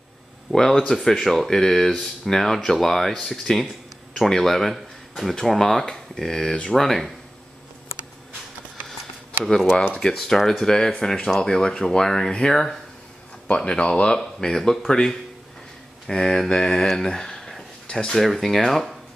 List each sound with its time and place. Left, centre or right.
0.5 s speech: centre
9.9 s speech: centre